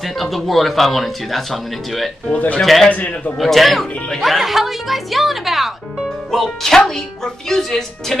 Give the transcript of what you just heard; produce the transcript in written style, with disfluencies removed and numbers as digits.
Of the world if I wanted to. That's how I'm gonna do it. Well, there's no president of the world. Okay? Dude, what the hell are you guys yelling about? Well, Kelly refuses to